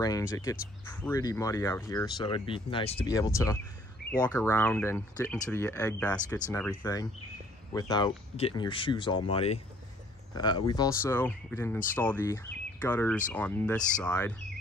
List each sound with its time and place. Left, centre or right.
0.0 s speech: centre